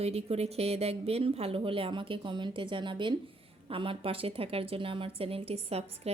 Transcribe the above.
তৈরি করে খেয়ে দেখবেন, ভালো হলে আমাকে কমেন্টে জানাবেন। আমার পাশে থাকার জন্য আমার চ্যানেলটি সাবস্ক্রাইব।